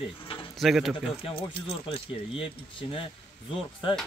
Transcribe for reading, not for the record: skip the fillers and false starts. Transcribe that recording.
Заготовка. Заготовка ni вообще zo'r qilish kerak. Yeb ichishini zo'r qilsa.